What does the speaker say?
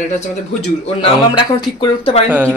এটা হচ্ছে আমাদের ভজুর, ওর নাম আমরা এখন ঠিক করে উঠতে পারিনি কি।